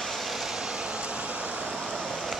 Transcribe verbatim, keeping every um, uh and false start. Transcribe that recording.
(no speech)